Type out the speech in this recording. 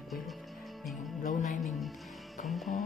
Quên, mình lâu nay mình không có.